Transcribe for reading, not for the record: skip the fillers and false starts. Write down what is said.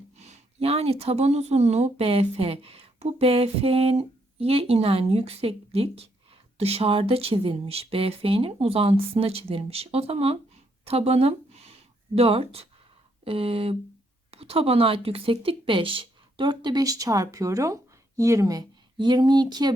Yani taban uzunluğu BF. Bu BF'ye inen yükseklik dışarıda çizilmiş. BF'nin uzantısında çizilmiş. O zaman tabanım 4. Bu tabana ait yükseklik 5. 4 ile 5 çarpıyorum. 20. 22'ye